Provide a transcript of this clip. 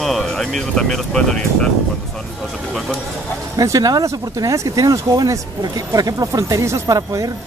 Ahí mismo también los pueden orientar cuando son otro tipo de cosas. Mencionaba las oportunidades que tienen los jóvenes, por ejemplo, fronterizos, para poder